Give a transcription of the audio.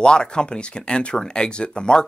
A lot of companies can enter and exit the market.